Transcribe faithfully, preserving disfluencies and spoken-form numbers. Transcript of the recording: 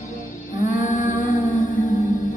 Ah.